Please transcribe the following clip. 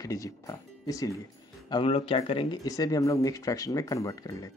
Digit था, इसीलिए। अब हम लोग क्या करेंगे, इसे भी हम लोग मिक्स्ड फ्रैक्शन में कन्वर्ट कर लेते हैं।